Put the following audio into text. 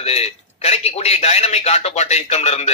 கிடைக்கக்கூடிய dynamic autobot இன்கம்ல இருந்து.